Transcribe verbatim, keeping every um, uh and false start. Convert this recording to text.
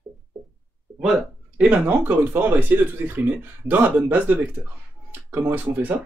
Voilà. Et maintenant, encore une fois, on va essayer de tout exprimer dans la bonne base de vecteurs. Comment est-ce qu'on fait ça?